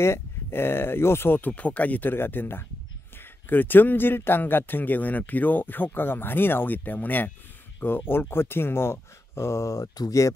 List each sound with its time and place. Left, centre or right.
0.0 s a man's voice: left
1.5 s a man's voice: left